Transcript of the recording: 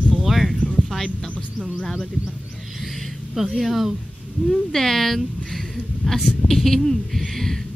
4 or 5 tapos ng laban ni Pacquiao. And then, as in,